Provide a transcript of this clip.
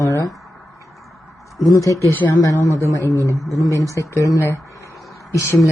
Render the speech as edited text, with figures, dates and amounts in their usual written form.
Bunu tek yaşayan ben olmadığıma eminim. Bunun benim sektörümle, işimle